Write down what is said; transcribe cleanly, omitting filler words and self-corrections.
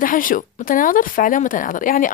راح نشوف متناظر فعلا متناظر، يعني.